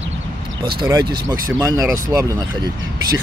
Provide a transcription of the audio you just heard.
Постарайтесь максимально расслабленно ходить.